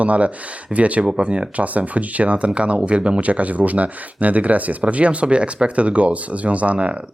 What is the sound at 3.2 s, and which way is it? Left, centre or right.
Speech, right.